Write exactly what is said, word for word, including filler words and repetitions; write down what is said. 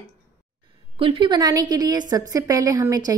कुल्फ़ी बनाने के लिए सबसे पहले हमें चाहिए।